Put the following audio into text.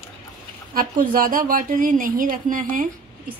आपको ज़्यादा वाटरी नहीं रखना है।